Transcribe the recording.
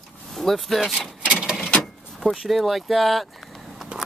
Lift this, push it in like that.